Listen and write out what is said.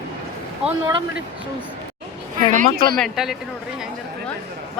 ಅವ್ನು ನೋಡಮ್ ನೋಡಿ ಶೂಸ್. ಹೆಣ್ಮಕ್ಳ ಮೆಂಟಾಲಿಟಿ ನೋಡ್ರಿ ಹೆಂಗಿರ್ತದ.